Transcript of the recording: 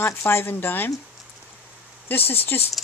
Not five and dime. This is just